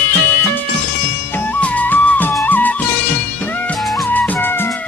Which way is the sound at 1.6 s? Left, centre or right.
Left.